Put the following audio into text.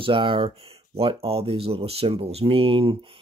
Are, what all these little symbols mean.